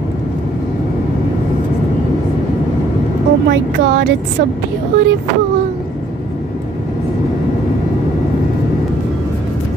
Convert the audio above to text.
Oh my God, it's so beautiful.